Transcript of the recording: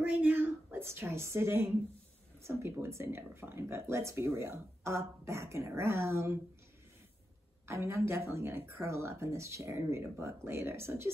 Right now, let's try sitting. Some people would say never fine, but let's be real. Up, back, and around. I mean, I'm definitely gonna curl up in this chair and read a book later. So just